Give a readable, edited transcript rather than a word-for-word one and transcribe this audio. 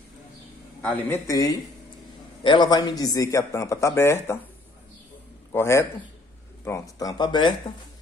Alimentei. Ela vai me dizer que a tampa está aberta, correto? Pronto, tampa aberta.